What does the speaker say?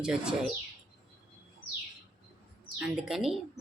వచ్చాయి. అందుకని.